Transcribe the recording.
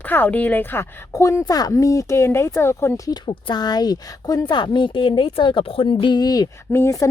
ข่าวดีเลยค่ะ คุณจะมีเกณฑ์ได้เจอคนที่ถูกใจ คุณจะมีเกณฑ์ได้เจอกับคนดี มีเส